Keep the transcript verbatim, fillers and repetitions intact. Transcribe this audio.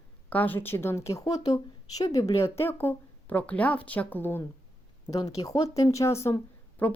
кажучи Дон Кіхоту, що бібліотеку прокляв чаклун. Дон Кіхот тим часом.